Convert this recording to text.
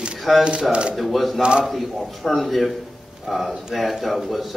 Because there was not the alternative that was